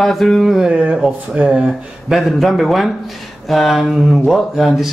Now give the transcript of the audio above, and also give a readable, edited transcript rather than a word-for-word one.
Bathroom of bedroom number 1, and this.